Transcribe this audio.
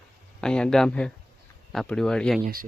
અહીંયા ગામ છે, આપણી વાડી અહીંયા છે.